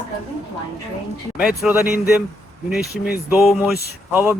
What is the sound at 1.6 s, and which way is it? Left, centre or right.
Speech, centre.